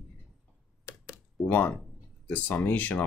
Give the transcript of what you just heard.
1, the summation of